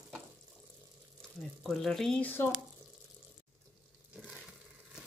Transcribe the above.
Ecco il riso.